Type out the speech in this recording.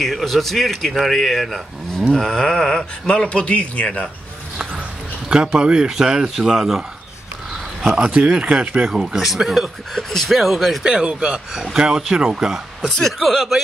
Z ocvirki narejena. Aha, malo podignjena. Kaj pa veš, šta je reci, Lado? A ti veš, kaj je špehovka? Špehovka, špehovka. Kaj je ocirovka? Ocirovka pa.